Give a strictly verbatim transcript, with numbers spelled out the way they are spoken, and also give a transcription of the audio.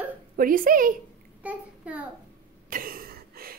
What do you say? That's no.